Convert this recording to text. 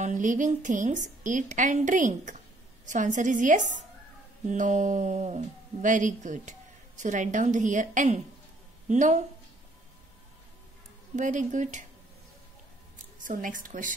Non-living things eat and drink. So answer is yes? No. Very good. So write down the here N. No. Very good. So next question.